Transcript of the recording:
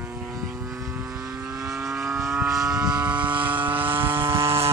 (no speech)